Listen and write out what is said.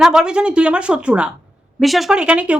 না বরবেচনি, তুই আমার শত্রু না, বিশ্বাস কর। এখানে কেউ।